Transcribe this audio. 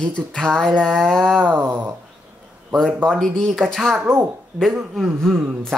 ทีสุดท้ายแล้ว เปิดบอลดีๆ กระชากลูก ดึง